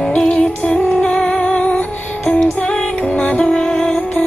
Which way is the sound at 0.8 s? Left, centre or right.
Left.